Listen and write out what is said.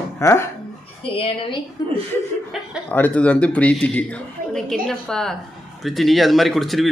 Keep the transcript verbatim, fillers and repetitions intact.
ஆ? எனவே அடுத்தது வந்து பிரீத்திக்கு. உனக்கு என்னப்பா? பிரீத்தி, நீ அது மாதிரி குடிச்சிருவி.